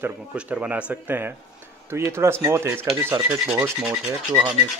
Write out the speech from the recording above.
Coaster बना सकते हैं। तो ये थोड़ा स्मूथ है, इसका जो सरफेस बहुत स्मूथ है, तो हम।